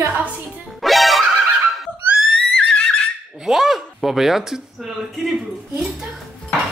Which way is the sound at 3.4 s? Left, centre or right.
Centre.